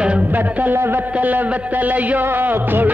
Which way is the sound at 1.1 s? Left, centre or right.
Right.